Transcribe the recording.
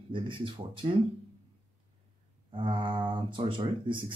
Then this is 14. Sorry, this is